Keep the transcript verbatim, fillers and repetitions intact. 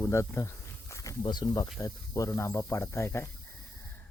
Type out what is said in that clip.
उन्हात बसून बघतायत वरून आंबा पडताय काय.